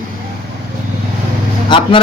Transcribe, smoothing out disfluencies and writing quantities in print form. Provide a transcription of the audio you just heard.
আপনারা।